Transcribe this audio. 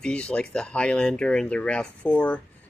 like the Highlander and the RAV4.